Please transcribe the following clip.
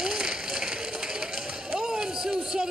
Oh, I'm so sorry.